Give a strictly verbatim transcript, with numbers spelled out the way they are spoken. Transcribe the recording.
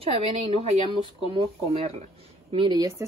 Avena y no hallamos cómo comerla. Mire, y este